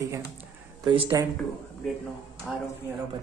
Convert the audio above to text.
ठीक है। तो इस time to get no आ रहा हूँ नहीं आ रहा हूँ पता।